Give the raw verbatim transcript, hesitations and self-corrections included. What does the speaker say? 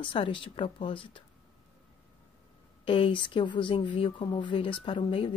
Alcançar este propósito. Eis que eu vos envio como ovelhas para o meio.